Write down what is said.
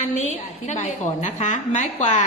นี้อธิบายก่อนนะคะ ไม้กวาด